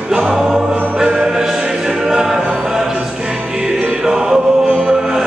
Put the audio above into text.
All the pleasures in life, I just can't get it all right.